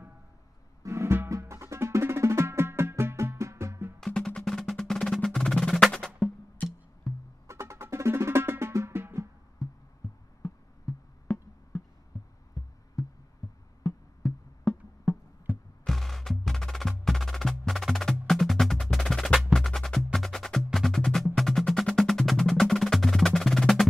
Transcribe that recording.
(no speech)